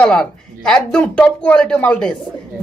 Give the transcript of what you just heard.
Colour, একদম top quality Maltese.